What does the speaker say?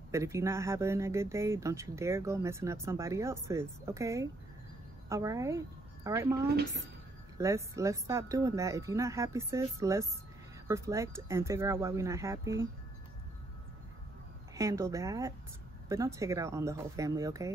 But if you're not having a good day, don't you dare go messing up somebody else's, okay? All right? All right, moms? Let's stop doing that. If you're not happy, sis, let's reflect and figure out why we're not happy. Handle that, but don't take it out on the whole family, okay?